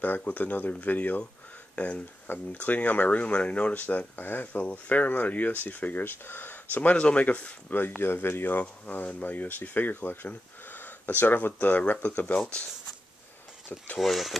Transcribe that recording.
Back with another video, and I've been cleaning out my room and I noticed that I have a fair amount of UFC figures, so might as well make a video on my UFC figure collection. Let's start off with the replica belt, the toy replica.